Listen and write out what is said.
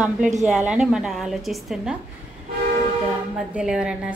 Complete చేయాలని మన ఆలోచిస్తున్నా. ఇక మధ్యలో ఎవరైనా.